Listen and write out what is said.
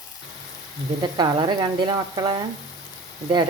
ഇതിന്റെ കളറ് കണ്ടില്ല മക്കളെ? ഇത്.